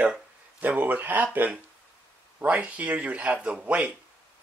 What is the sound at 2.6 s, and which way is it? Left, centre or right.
Speech, right.